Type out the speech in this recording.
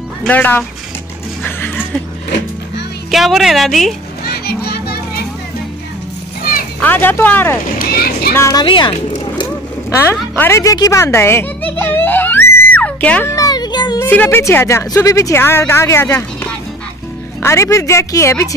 दौड़ाओ। क्या बोल रहे हैं दादी? आ जा तो आ रहा नाना भी आ। हाँ अरे जैकी बांधा है क्या? शिवा पीछे आ जा, सुबह पीछे आगे आ जा। अरे फिर जैकी है पीछे।